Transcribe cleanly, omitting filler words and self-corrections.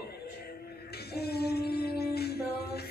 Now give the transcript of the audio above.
1, 2.